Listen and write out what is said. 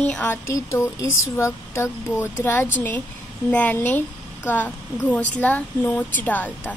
आती तो इस वक्त तक बोधराज ने मैने का घोंसला नोच डालता।